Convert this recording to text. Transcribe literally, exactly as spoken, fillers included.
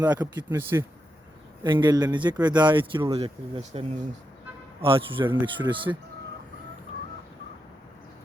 Akıp gitmesi engellenecek ve daha etkili olacaktır ilaçlarınızın ağaç üzerindeki süresi.